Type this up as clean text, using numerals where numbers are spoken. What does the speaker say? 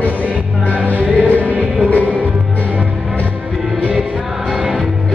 See my cherry.